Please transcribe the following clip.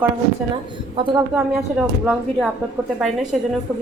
করা হচ্ছে না। গতকালকে আমি আসলে blog video upload করতে পারি না, সেজন্য খুবই।